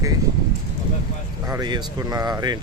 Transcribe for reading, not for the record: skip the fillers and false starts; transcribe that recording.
ఆడ చేసుకున్న.